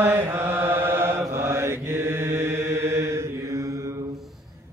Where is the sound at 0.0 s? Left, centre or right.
Right.